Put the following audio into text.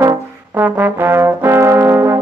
(no speech)